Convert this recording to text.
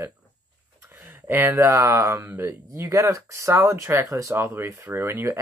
And you get a solid track list all the way through, and you